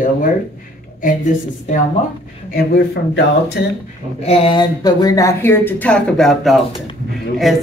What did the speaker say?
Dilworth, and this is Thelma, and we're from Dolton, but we're not here to talk about Dolton as